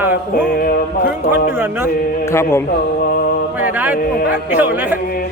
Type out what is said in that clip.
โอ้โหครึ่งค่อนเดือนนะ ครับผม ไม่ได้ตัวแป๊บเดียวเลย